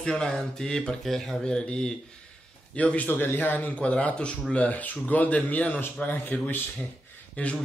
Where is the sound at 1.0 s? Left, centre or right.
Centre.